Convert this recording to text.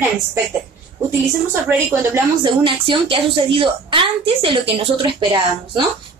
Unexpected. Utilizamos already cuando hablamos de una acción que ha sucedido antes de lo que nosotros esperábamos, ¿no?